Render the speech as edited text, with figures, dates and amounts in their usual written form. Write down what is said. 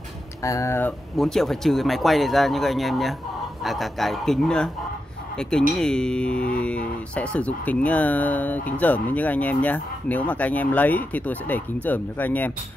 4 triệu phải trừ cái máy quay này ra nha các anh em nhé. Cả cái kính nữa. Cái kính thì sẽ sử dụng kính rởm như các anh em nhé. Nếu mà các anh em lấy thì tôi sẽ để kính rởm cho các anh em.